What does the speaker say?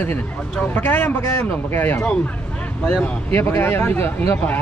Sini. Pakai ayam dong, pakai ayam. Ayam. Iya, pakai ayam juga. Enggak, Pak.